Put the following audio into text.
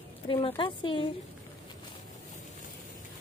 Terima kasih.